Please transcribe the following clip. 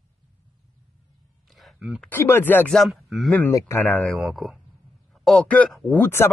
Ki bandi ak zam? Menm nèg Kanaran yo ankò. Ò ke wout sa.